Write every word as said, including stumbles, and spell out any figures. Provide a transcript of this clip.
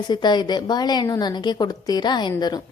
ಹಸಿತಾ ಇದೆ, ಬಾಳೆಹಣ್ಣು ನನಗೆ ಕೊಡುತ್ತೀರಾ ಎಂದರು.